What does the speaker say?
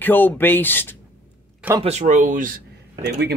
Eco-based compass rose that we can